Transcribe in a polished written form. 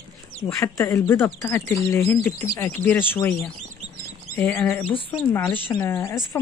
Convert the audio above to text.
وحتى البيضة بتاعت الهند بتبقى كبيرة شوية. أنا بصوا معلش أنا اسفه.